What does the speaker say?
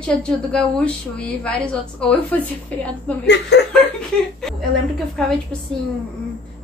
Tinha Dia do Gaúcho e vários outros. Ou eu fazia feriado também. Eu lembro que eu ficava, tipo assim.